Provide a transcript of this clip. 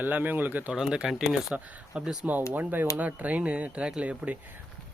எல்லாமே உங்களுக்கு தொடர்ந்து கண்டினியூஸாக அப்படி சும்மா ஒன் பை ஒன்னாக ட்ரெயின் ட்ராக்கில் எப்படி.